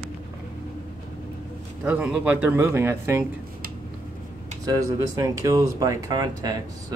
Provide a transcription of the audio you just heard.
Doesn't look like they're moving, I think. It says that this thing kills by contact, so.